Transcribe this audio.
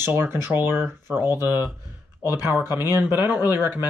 Solar controller for all the power coming in, but I don't really recommend.